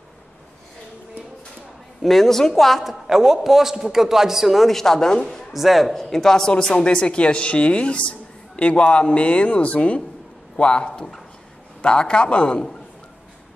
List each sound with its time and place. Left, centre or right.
2.0 s a man's voice: centre
5.5 s a man's voice: centre; by 12.6 s left